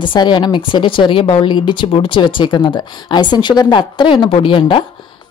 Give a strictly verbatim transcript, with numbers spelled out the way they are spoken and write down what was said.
പഞ്ചസാരയാണ് മിക്സിയുടെ ചെറിയ ബൗളിൽ ഇടിച്ച് പൊടിച്ച് വെച്ചേക്കുന്നത്. ഐസിങ് ഷുഗറിന്റെ അത്രയൊന്നും പൊടിയണ്ട.